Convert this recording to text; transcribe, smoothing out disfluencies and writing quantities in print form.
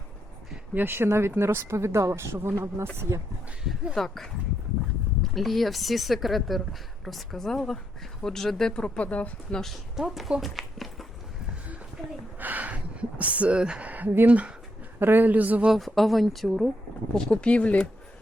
Я ще навіть не розповідала, що вона в нас є. Так, Лія всі секрети розказала. Отже, де пропадав наш татко? Він реалізував авантюру по купівлі.